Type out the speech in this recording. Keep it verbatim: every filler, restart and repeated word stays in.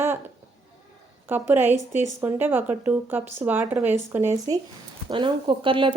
Cup rice తీసుకుంటే ఒక two cups water వేసుకునేసి మనం కుక్కర్లో.